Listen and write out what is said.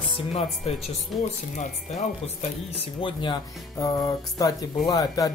17 число, 17 августа, и сегодня, кстати, была опять